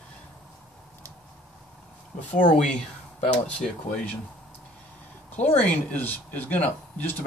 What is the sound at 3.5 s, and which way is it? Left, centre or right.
Speech, centre.